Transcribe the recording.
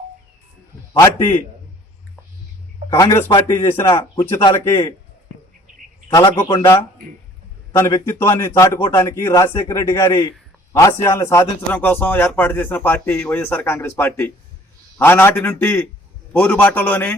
Party Congress party చేసిన కుచితాలకి తలగ్గకుండా తన వ్యక్తిత్వాన్ని చాటుకోవటానికి రాజశేఖర రెడ్డి గారి ఆశయాలను సాధించడం కోసం ఏర్పాటు చేసిన పార్టీ వైఎస్ఆర్ కాంగ్రెస్ పార్టీ. ఆనాటి నుండి పోరుబాటలోనే.